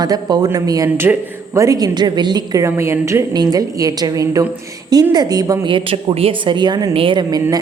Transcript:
மாத பௌர்ணமி அன்று வருகின்ற வெள்ளிக்கிழமை அன்று நீங்கள் ஏற்ற வேண்டும். இந்த தீபம் ஏற்றக்கூடிய சரியான நேரம் என்ன?